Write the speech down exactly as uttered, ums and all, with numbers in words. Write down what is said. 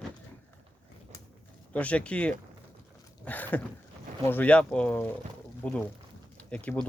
Тож, які можу я по- буду, які буду.